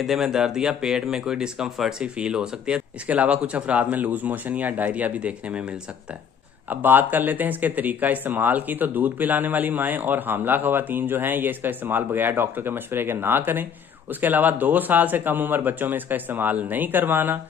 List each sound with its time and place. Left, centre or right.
0.0 s speech: centre
6.7 s speech: right